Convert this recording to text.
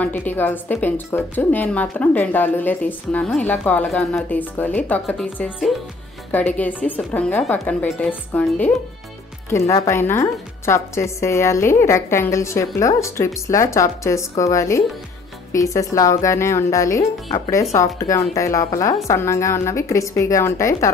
Quantity కావలిస్తే పెంచుకోవచ్చు. నేను మాత్రం 2 ఆలూలే తీసుకున్నాను. ఇలా కోలగా ఉన్నవి తీసుకోవాలి. తొక్క తీసేసి కడిగేసి శుభ్రంగా పక్కన పెట్టేసుకోండి. కింద పైన చాప్ చేసేయాలి. రెక్టాంగిల్ షేప్లో స్ట్రిప్స్లా చాప్ చేసుకోవాలి. పీసెస్ లావుగానే ఉండాలి, అప్పుడే సాఫ్ట్గా ఉంటాయి. లోపల సన్నంగా ఉన్నవి క్రిస్పీగా ఉంటాయి.